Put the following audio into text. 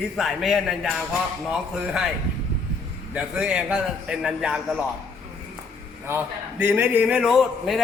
ที่ใส่ไม่ใช่นันยางเพราะน้องซื้อให้ เดี๋ยวซื้อเองก็เป็นนันยางตลอด เนาะดีไม่ดีไม่รู้ไม่ได้